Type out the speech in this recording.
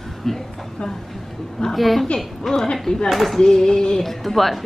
Okay. Oh, happy Father's Day. Kita buat.